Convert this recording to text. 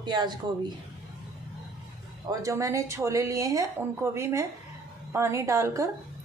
प्याज को भी। और जो मैंने छोले लिए हैं उनको भी मैं पानी डालकर।